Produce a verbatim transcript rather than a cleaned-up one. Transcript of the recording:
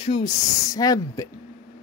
two seven.